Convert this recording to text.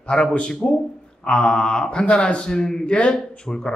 바라보시고 판단하시는 게 좋을 거라고.